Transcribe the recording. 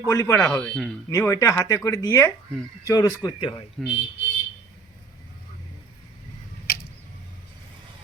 পলিপাড়া হবে, নিয়ে ওইটা হাতে করে দিয়ে চৌরস করতে হয়। হুম।